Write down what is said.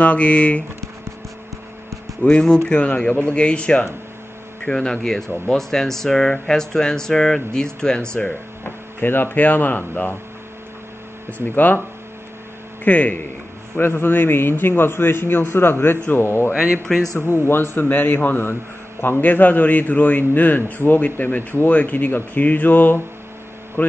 표현하기, 의무 표현하기, obligation 표현하기에서 must answer, has to answer, needs to answer. 대답해야만 한다. 됐습니까? 오케이. 그래서 선생님이 인칭과 수에 신경 쓰라 그랬죠. Any prince who wants to marry her는 관계사절이 들어있는 주어기 때문에 주어의 길이가 길죠.